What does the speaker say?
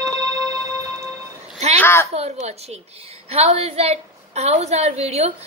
Thanks for watching. How is that? How's our video?